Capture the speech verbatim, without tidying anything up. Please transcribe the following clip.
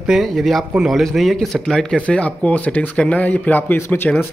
हैं। यदि आपको नॉलेज नहीं है कि सैटेलाइट कैसे आपको सेटिंग्स करना है या फिर आपको इसमें चैनल्स।